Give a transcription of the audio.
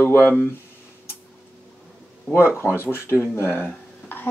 Work-wise, what are you doing there?